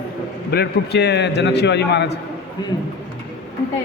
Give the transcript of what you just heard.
Bullet प्रूफचे जनक शिवाजी महाराज. कुठे?